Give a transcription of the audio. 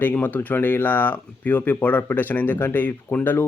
మొత్తం చూడండి ఇలా పిఓపి పౌడర్ పెట్టేసాను. ఎందుకంటే ఈ కుండలు.